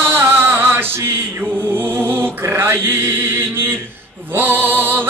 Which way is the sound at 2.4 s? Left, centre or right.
Right.